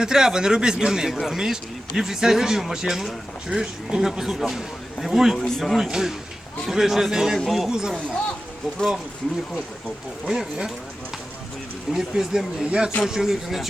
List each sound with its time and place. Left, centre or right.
0.0 s speech: centre
5.4 s speech: centre
5.7 s speech: centre
7.7 s speech: centre
10.2 s speech: centre
11.9 s speech: centre